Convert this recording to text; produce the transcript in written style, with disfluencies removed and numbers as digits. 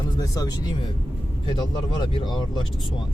Yalnız mesela bir şey değil mi? Pedallar var ya, bir ağırlaştı soğan.